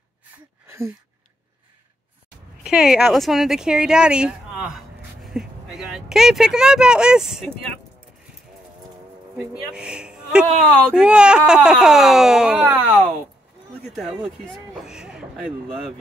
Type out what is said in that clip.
Okay, Atlas wanted to carry Daddy. I got it. Okay, pick him up, Atlas. Pick me up. Pick me up. Oh, good job. Wow. Look at that. Look, he's... I love you.